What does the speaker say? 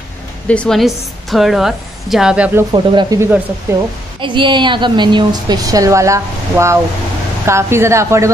This one is third और जहाँ पे आप लोग फोटोग्राफी भी कर सकते हो। ये है यहाँ का मेन्यू स्पेशल वाला। वाओ, काफ़ी ज़्यादा अफोर्डेबल।